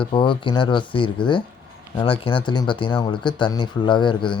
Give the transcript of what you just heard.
அது போக கிணறு வசதி இருக்குது. நல்லா கிணத்துலையும் பார்த்தீங்கன்னா உங்களுக்கு தண்ணி ஃபுல்லாகவே இருக்குதுங்க.